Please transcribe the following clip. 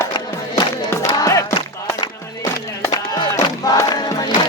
ಕುಂಬಾರನ ಮನೆಯಲ್ಲೆಲ್ಲ.